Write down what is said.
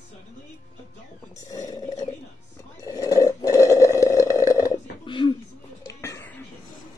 Suddenly, a dolphin swam in between us. My parents was able to easily evade it and hit them with